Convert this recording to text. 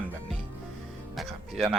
แบบนี้ นะครับพิจารณา